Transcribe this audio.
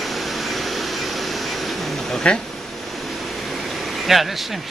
Okay? Yeah, this seems.